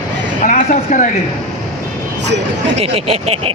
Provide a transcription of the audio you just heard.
आणि असाच करायले.